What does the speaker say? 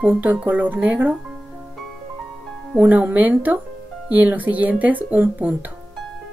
Punto en color negro, un aumento y en los siguientes un punto.